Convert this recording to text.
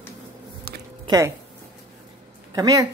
Okay. Come here.